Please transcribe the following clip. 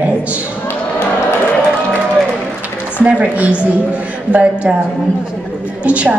It's never easy, but we try.